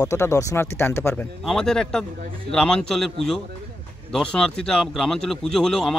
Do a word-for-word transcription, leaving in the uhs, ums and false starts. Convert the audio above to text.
কতটা দর্শনার্থী টানতে পারবেন? আমাদের একটা গ্রামাঞ্চলের পুজো, দর্শনার্থীটা গ্রামাঞ্চলের পুজো হলেও আমার।